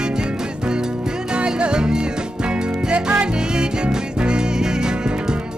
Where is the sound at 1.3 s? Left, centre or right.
Right.